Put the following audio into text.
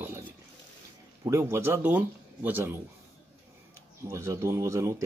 लागेल. पुढे वजा 2 वजा 9, वजा 2 वजा 9.